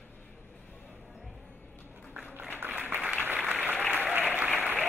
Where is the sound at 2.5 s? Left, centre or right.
Right.